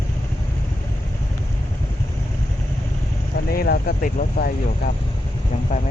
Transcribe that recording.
ตอนนี้เราก็ติดรถไฟอยู่ครับ ยังไปไม่